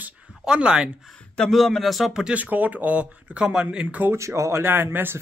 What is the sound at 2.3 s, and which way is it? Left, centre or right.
Speech, right.